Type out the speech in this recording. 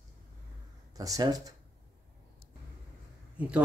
Tá certo? Então.